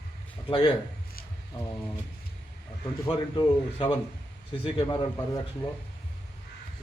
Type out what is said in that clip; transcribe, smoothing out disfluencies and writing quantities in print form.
అట్లాగే 24x7 CC కెమెరాల పర్యవేక్షణలో.